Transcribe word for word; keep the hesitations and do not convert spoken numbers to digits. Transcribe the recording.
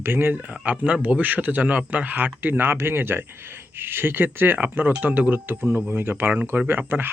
ভেঙে আপনার ভবিষ্যতে যেন আপনার হাড়টি না ভেঙে যায়, সেই ক্ষেত্রে আপনার অত্যন্ত গুরুত্বপূর্ণ ভূমিকা পালন করবে। আপনার।